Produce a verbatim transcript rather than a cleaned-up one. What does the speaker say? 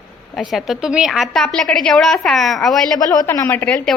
अच्छा, तर तुम्ही आता आपल्याकडे जेवढं सा अवेलेबल होतं ना मटेरियल तेवढं.